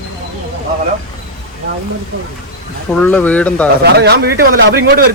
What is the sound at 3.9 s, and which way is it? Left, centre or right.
A man's voice, right.